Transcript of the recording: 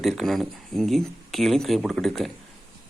கட்டியிருக்கேன் நான். இங்கேயும் கீழே கயிறு போட்டு கட்டியிருக்கேன்.